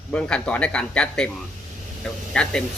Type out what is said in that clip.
เบิ่งขั้นตอนในการจัดเต็ม จัดเต็ม